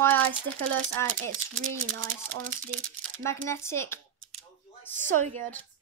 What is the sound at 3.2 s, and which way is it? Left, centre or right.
Speech, centre.